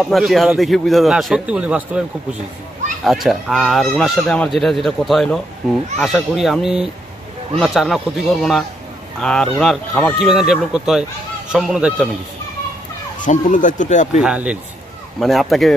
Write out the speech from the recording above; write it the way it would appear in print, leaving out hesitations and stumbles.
আপনার চেহারা দেখে বোঝা যাচ্ছে। না, সত্যি বলি, বাস্তবে আমি খুব খুশি হয়েছি। আচ্ছা। আর ওনার সাথে আমার যেটা যেটা কথা হলো, আশা করি আমি ওনার চারনা ক্ষতি করবো না, আর ওনার খামার কীভাবে ডেভেলপ করতে হয় সম্পূর্ণ দায়িত্ব আমি নিয়েছি। সম্পূর্ণ দায়িত্বটাই আপনি? হ্যাঁ, নিয়েছি। মানে আপনাকে।